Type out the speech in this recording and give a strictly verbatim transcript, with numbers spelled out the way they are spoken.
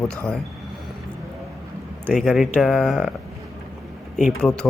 হয়। তো এই গাড়িটা এই প্রথম।